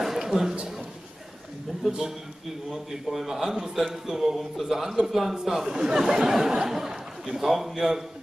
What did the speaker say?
Und dann gucken die Bäume an, was denkst du, warum sie sie angepflanzt haben? Die brauchen ja.